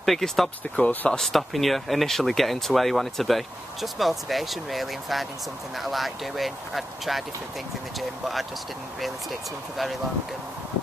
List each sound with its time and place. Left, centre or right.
0.0 s speech: centre
0.8 s speech: centre
1.2 s speech: centre